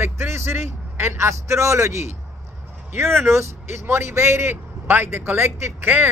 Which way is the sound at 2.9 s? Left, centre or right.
Right.